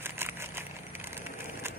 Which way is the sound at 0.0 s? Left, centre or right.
Centre.